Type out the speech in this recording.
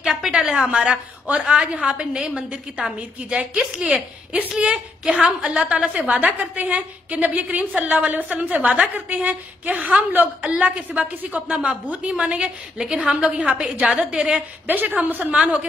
Capital है हमारा, और आज यहाँ पे नए मंदिर की तामीर की जाए। किस लिए? इसलिए कि हम अल्लाह ताला से वादा करते हैं, कि नबी करीम सल्लल्लाहु अलैहि वसल्लम से वादा करते हैं कि हम लोग अल्लाह के सिवा किसी को अपना माबूद नहीं मानेंगे। लेकिन हम लोग यहाँ पे इजाजत दे रहे हैं, बेशक हम मुसलमान होकर।